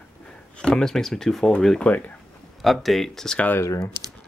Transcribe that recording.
Hummus makes me too full really quick. Update to Skylar's room.